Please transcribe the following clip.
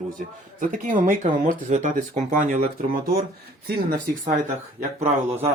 Друзі, за такими мийками можете звертатись в компанію Електромотор. Ціни на всіх сайтах, як правило, зараз.